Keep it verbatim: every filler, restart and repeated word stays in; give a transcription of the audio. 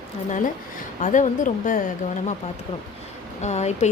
அதனால் அதை வந்து ரொம்ப கவனமாக பார்த்துக்கணும். இப்போ.